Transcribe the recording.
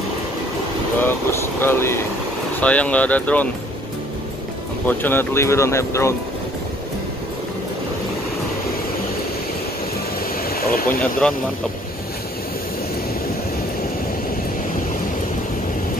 Bagus sekali. Sayang nggak ada drone. Unfortunately we don't have drone. Kalau punya drone mantap.